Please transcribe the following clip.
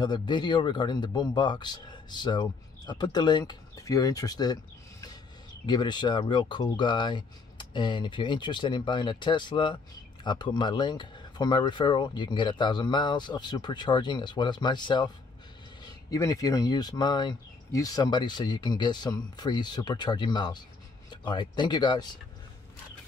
Another video regarding the boombox. So I put the link if you're interested. Give it a shot. Real cool guy. And if you're interested in buying a Tesla, I put my link for my referral. You can get 1,000 miles of supercharging as well as myself. Even if you don't use mine, use somebody so you can get some free supercharging miles. All right, thank you guys.